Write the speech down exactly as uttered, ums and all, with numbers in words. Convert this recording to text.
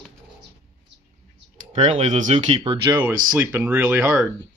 Apparently the zookeeper Joe is sleeping really hard.